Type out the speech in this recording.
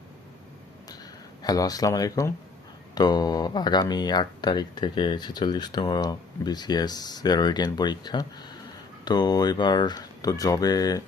Hello, আসসালামু আলাইকুম। তো আগামী 8 তারিখ থেকে 46তম বিসিএস এর রিটেন পরীক্ষা। তো এবার তো জবে।